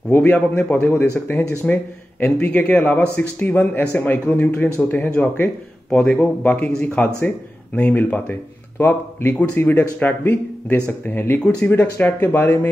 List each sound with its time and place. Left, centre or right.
0.1 s speech: left